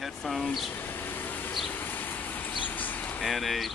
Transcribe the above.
Headphones and a